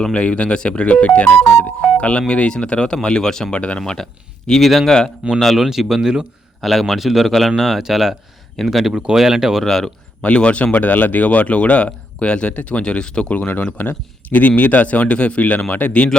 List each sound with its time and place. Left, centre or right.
0.1 s speech: left; by 3.5 s centre
3.5 s speech: left
4.4 s speech: centre
5.5 s speech: centre
6.6 s speech: centre
8.6 s speech: centre
9.1 s speech: centre
9.6 s speech: centre
10.2 s speech: left
12.8 s speech: left
13.3 s speech: left